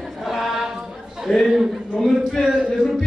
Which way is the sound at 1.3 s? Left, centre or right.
Centre.